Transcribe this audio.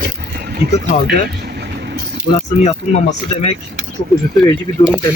Yıkık halde. Burasının yapılmaması demek çok üzüntü verici bir durum demek.